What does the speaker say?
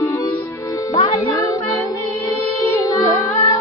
Bayan Manila.